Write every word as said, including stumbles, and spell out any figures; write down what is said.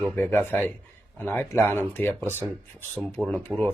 ભેગા થાય અને આટલા આનંદથી આ પ્રસંગ સંપૂર્ણ પૂરો.